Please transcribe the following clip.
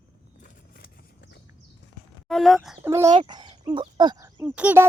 तुम्हाला एक किडा.